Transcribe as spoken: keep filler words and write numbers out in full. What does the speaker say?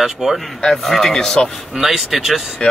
Dashboard. Mm. Everything uh, is soft. Nice stitches. Yeah.